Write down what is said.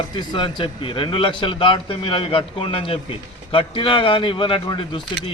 వర్తిస్తుందని చెప్పి 2 లక్షలు దాటితే మీరు అవి కట్టుకోండి అని చెప్పి కట్టినా కానీ ఇవ్వనటువంటి దుస్థితి.